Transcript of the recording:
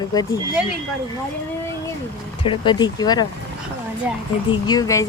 વધી ગયું. થોડુંક વધી ગયું, બરાબર વધી ગયું ગાઈઝ.